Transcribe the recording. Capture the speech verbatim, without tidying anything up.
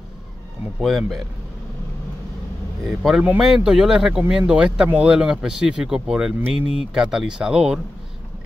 Como pueden ver. Eh, por el momento yo les recomiendo este modelo en específico por el mini catalizador.